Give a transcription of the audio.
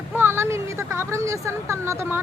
అలా నేను నీతో కాపురం చేస్తాను, తను నాతో.